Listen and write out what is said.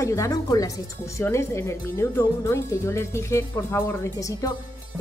Ayudaron con las excursiones en el minuto uno en que yo les dije, por favor, necesito